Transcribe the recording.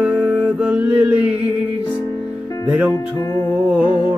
The lilies, they don't toil.